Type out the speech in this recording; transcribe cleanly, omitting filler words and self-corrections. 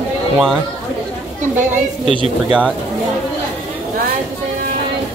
Why? You can buy ice. Because you forgot? Yeah.